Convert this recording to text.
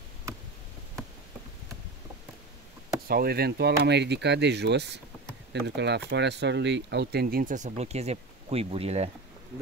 Sau eventual am mai ridicat de jos, pentru că la floarea soarelui au tendință să blocheze cuiburile.